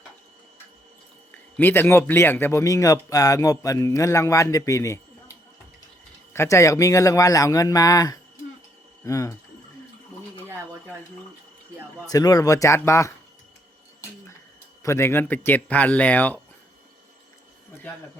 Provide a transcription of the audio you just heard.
มีแต่งบเลี้ยง แต่บ่มีงบอันเงินรางวัลในปีนี้ เขาเจ้าอยากมีเงินรางวัลแล้วเอาเงินมา เออ บ่มีกะยาบ่จอยคือเสียบ่ สรุปแล้วบ่จัดบ่ เพิ่นได้เงินไป 7,000 แล้ว บ่จัดแล้ว